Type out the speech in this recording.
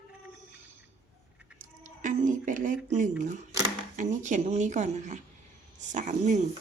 อันนี้เป็นเลข1เนาะ อันนี้เขียนตรงนี้ก่อนนะคะ 31